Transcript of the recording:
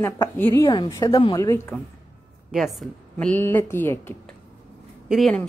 20 ನಿಮಿಷ ದಮ್ಮಲ್ಲಿ ಬೇಯ್ಕೊಂಡು ಗ್ಯಾಸಲ್ಲಿ ಮೆಲ್ಲೆ ತೀ ಹಾಕಿಟ್ಟು 20 ನಿಮಿಷ.